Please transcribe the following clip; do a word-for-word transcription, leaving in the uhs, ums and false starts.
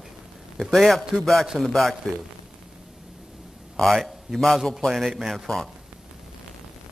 If they have two backs in the backfield, all right, you might as well play an eight-man front.